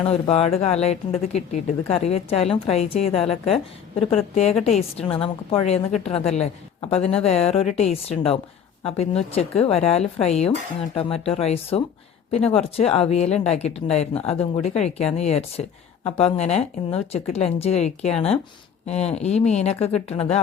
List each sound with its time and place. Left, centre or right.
0.0 s speech: left
4.9 s a woman's voice: left